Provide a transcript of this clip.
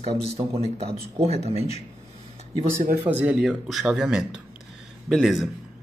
Cabos estão conectados corretamente e você vai fazer ali o chaveamento. Beleza.